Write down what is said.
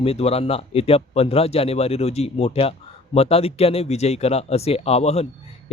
उमेदवारांना येत्या 15 जानेवारी रोजी मोठ्या मताधिक्याने विजयी करा, असे आवाहन.